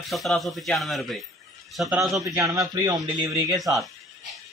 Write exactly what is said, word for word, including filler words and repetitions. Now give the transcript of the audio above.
सत्रह सौ पचानवे रुपये, सत्रह सौ पचानवे free home delivery के साथ।